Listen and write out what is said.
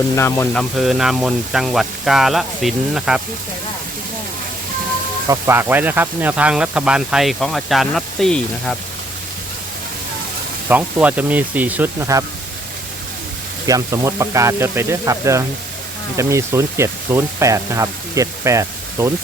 นามนอำเภอนามนจังหวัดกาฬสินธุ์นะครับ ก็ฝากไว้นะครับ แนวทางรัฐบาลไทยของอาจารย์น็อตตี้นะครับ สองตัวจะมี 4 ชุดนะครับ เตรียมสมุดประกาศจดไปด้วยครับเดิมมันจะมี 07 08 นะครับ 78 0